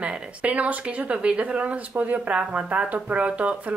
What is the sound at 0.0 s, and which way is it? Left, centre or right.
Speech, centre.